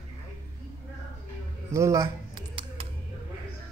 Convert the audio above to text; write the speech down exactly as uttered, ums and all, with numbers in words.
Lola.